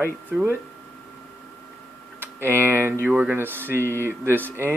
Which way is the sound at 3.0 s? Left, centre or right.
Right.